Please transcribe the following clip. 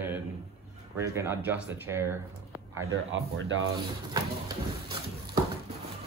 Where you can adjust the chair either up or down.